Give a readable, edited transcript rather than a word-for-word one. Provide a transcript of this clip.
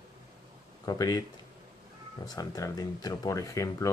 Copyright. Vamos a entrar dentro, por ejemplo,